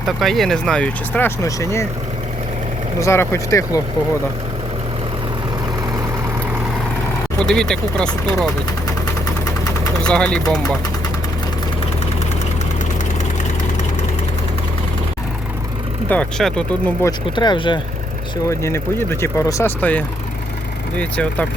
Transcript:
Така є, не знаю, чи страшно, чи ні. Ну, зараз хоч втихло погода. Подивіться, яку красоту робить. Це взагалі бомба. Так, ще тут одну бочку треба, вже сьогодні не поїду, типа роса стає. Дивіться, отак.